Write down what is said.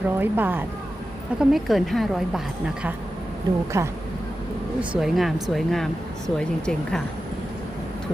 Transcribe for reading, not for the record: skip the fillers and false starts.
100 บาท แล้วก็ไม่เกิน 500 บาทนะคะ ดูค่ะ อุ๊ยสวยงามสวยงามสวยจริงๆค่ะ